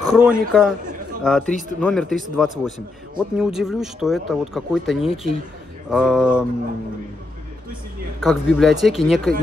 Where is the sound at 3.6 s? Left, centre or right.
Centre.